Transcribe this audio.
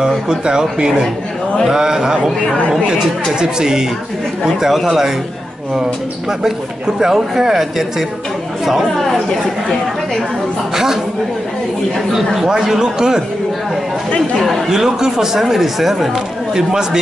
คุณแต๋วปีหนึ่งนะฮะผม74คุณแต๋วเท่าไหร่ไม่คุณแต๋วแค่72 77 ฮะ Why you look good? Thank you. You look good for 77. It must be.